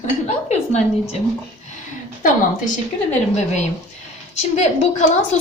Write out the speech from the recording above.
Ne yapıyorsun anneciğim? Tamam, teşekkür ederim bebeğim. Şimdi bu kalan sos.